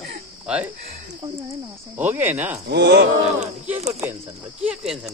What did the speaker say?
है, हो कि होइन? हो। के को टेन्सन त, के टेन्सन?